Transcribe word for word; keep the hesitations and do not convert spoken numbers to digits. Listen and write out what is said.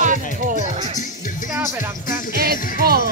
It's cold. Stop it, I'm sensitive. It's cold.